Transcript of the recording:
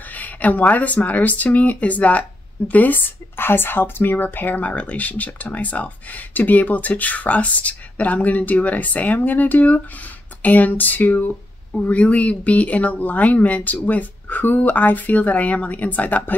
And why this matters to me is that this has helped me repair my relationship to myself, to be able to trust that I'm going to do what I say I'm going to do, and to really be in alignment with who I feel that I am on the inside, that